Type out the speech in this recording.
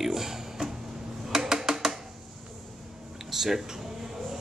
Certo?